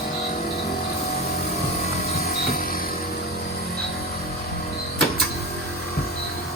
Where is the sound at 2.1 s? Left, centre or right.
Left.